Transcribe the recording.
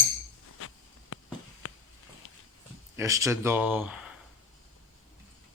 Jeszcze do.